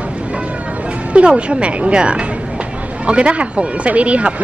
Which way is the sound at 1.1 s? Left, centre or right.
Right.